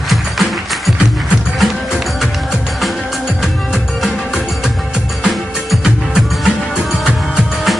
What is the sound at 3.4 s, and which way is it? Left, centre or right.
Music, centre.